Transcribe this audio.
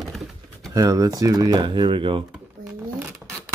Hang on, let's see. Yeah, here we go.